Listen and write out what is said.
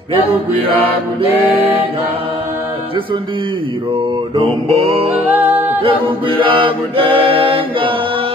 Rekukwira kudenga. Jesu ndiro dombo rekukwira kudenga.